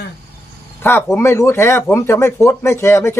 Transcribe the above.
ถ้าผมไม่รู้แท้ ผมจะไม่โพสต์ไม่แชร์ไม่